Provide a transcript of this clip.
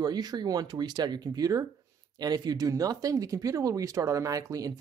Are you sure you want to restart your computer? And if you do nothing, the computer will restart automatically in